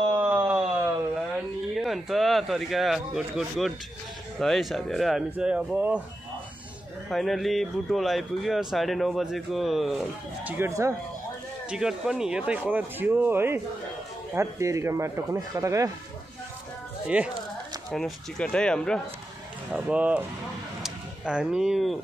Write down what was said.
अनि अन्त तरिका, good good good. ल है साथीहरू, हामी चाहिँ अब फाइनली बुटोल आइपुग्यो। 9:30 बजेको टिकट छ। टिकट पनि यतै कता थियो है, हात तेरिका माटो कुनै कता गयो। ए हेर्नुहोस् टिकट है हाम्रो। अब हामी।